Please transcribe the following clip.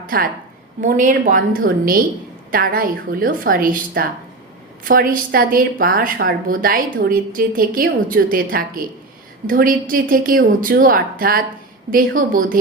অর্থাৎ মনের বন্ধন নেই, তারাই হলো ফরিস্তা। ফরিস্তাদের পা সর্বদাই ধরিত্রী থেকে উঁচুতে থাকে। ধরিত্রী থেকে উঁচু অর্থাৎ দেহবোধে।